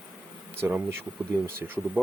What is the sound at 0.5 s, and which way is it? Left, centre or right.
Speech, right.